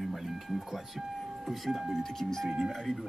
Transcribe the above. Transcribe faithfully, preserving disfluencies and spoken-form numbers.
Маленькими в классе. Вы всегда были такими средними, а ребенок